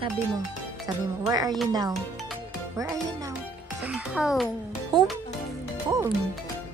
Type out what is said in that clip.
Sabi mo, where are you now? Where are you now? Home. Home? Home.